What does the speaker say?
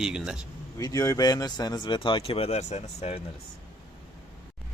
İyi günler. Videoyu beğenirseniz ve takip ederseniz seviniriz.